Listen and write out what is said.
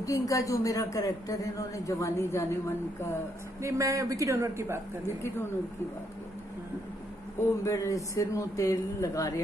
Shooting का जो मेरा कैरेक्टर इन्होंने जवानी जाने मन का। नहीं, मैं विकी डोनर की बात कर रही हूँ। विकी डोनर की बात कर, वो मेरे सिर ਨੂੰ तेल लगा रहा।